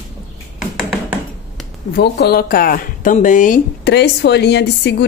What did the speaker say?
Vou colocar também 3 folhinhas de